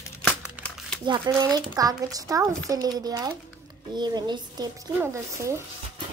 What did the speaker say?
यहाँ पे मैंने एक कागज था उससे लिख दिया है। ये मैंने स्टेप्स की मदद से।